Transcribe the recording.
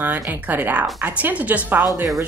And cut it out. I tend to just follow the original